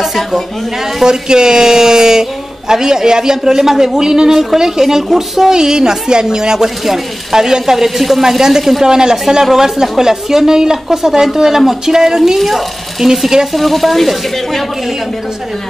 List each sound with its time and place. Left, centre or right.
0.0 s a sound: centre
1.0 s a woman's voice: right
12.4 s frying: centre